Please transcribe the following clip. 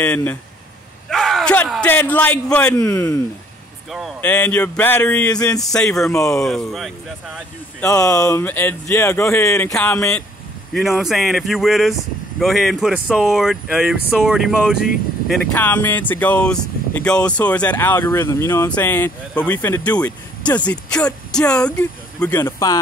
And cut that like button. It's gone. And your battery is in saver mode. That's right, 'cause that's how I do things. And yeah, go ahead and comment. You know what I'm saying? If you with us, go ahead and put a sword emoji in the comments. It goes towards that algorithm, you know what I'm saying? But we finna do it. Does it cut, Doug? We're gonna find.